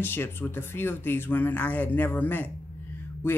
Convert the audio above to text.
Friendships with a few of these women I had never met. We